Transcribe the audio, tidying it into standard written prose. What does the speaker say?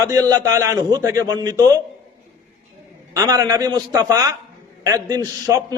রাদিয়াল্লাহু তাআলা আনহু থেকে বর্ণিত, আমার নবী মুস্তাফা একদিন স্বপ্ন।